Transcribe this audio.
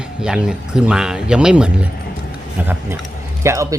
ยันเนี่ยขึ้นมายังไม่เหมือนเลย นะครับเนี่ยจะเอาไป